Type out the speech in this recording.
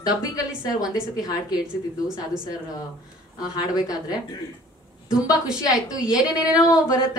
Dubbing ಅಲ್ಲಿ sir ಒಂದೇ ಸತಿ ಹಾಡ್ ಕೇಳಿಸಿದ್ದು ಸಾಧು ಸರ್ ಹಾಡ್ಬೇಕಾದ್ರೆ ತುಂಬಾ ಖುಷಿ ಆಯ್ತು. ಏನೇನೇನೇನೋ ಬರುತ್ತೆ.